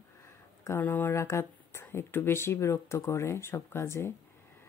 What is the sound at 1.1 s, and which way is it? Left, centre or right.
Speech, left.